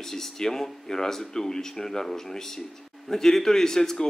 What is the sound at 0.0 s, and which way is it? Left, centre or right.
A man's voice, centre.